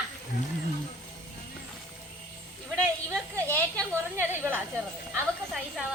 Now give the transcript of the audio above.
ഇവിടെ ഇവർക്ക് ഏറ്റവും കുറഞ്ഞത് ഇവളാ ചെറുത്. അവക്ക് സൈസ്.